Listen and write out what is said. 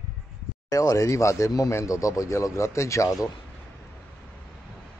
E ora è arrivato il momento, dopo che l'ho gratteggiato.